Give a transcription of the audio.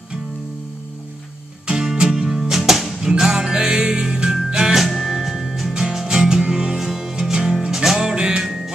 Well, I laid her down, and Lord, it